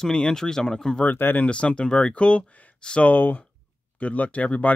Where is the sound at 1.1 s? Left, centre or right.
Left.